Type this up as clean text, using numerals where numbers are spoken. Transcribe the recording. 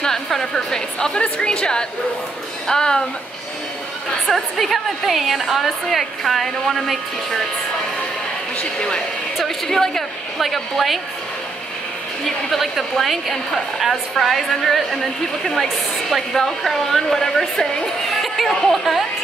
Not in front of her face. I'll put a screenshot. So it's become a thing, and honestly, I kind of want to make t-shirts. We should do it. So we should do like a blank. You put like the blank and put as fries under it, and then people can like Velcro on whatever saying they want.